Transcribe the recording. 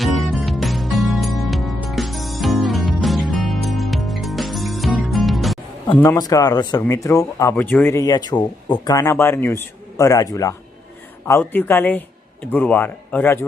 નમસ્કાર દર્શક મિત્રો, આપ જોઈ રહ્યા છો કાનાબાર ન્યૂઝ રાજુલા. આવતીકાલે ગુરુવાર રાજુલા.